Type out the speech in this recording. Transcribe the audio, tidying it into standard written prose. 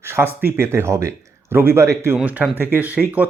শাস্তি পেতে হবে। রবিবার একটি অনুষ্ঠান থেকে সেই কথা।